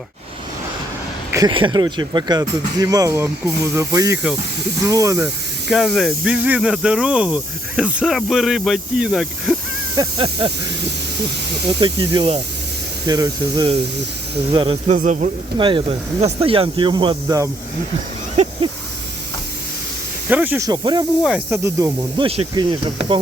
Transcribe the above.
Короче, пока тут знімав вам, кум уже поїхав, дзвоне, каже: "Біжи на дорогу, забери ботинок". Отакі діла. Короче, зараз на стоянке йому віддам. Короче, що, переобуваюся додому. Дощик, конечно,